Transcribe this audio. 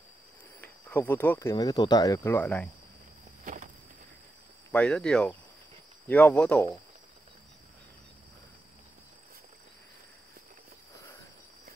Không phun thuốc thì mới tồn tại được cái loại này. Bay rất nhiều, như ong vỡ tổ.